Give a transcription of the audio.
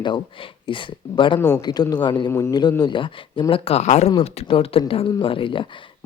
ഉണ്ടാവും. ഇവിടെ നോക്കിയിട്ടൊന്നും കാണില്ല, മുന്നിലൊന്നുമില്ല. നമ്മളെ കാറ് നിർത്തിയിട്ടോടത്തുണ്ടാകുന്നൊന്നും അറിയില്ല.